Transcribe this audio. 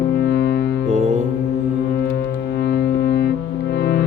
ஓம்.